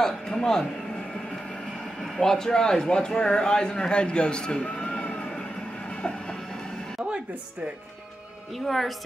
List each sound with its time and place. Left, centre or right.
0.0 s a man's voice: centre
2.1 s a man's voice: centre
4.7 s vehicle: left
8.5 s a woman's voice: centre